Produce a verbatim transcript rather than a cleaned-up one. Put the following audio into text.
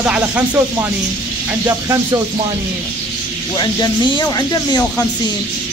على خمسة وثمانين، عنده ب خمسة وثمانين، وعنده مية، وعنده مية وخمسين.